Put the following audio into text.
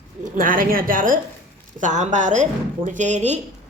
നാരങ്ങ അച്ചാറ്, സാമ്പാർ, പുളിശ്ശേരി.